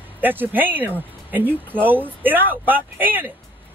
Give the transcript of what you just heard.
that you're paying on, and you close it out by paying it.